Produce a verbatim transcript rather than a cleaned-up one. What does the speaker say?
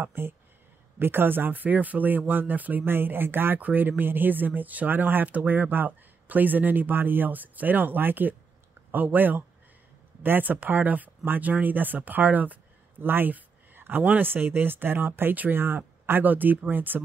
Me because I'm fearfully and wonderfully made, and God created me in his image, so I don't have to worry about pleasing anybody else. If they don't like it, oh well. That's a part of my journey. That's a part of life. I want to say this, that on Patreon, I go deeper into